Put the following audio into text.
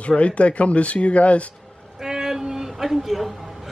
Right, that come to see you guys? I think you.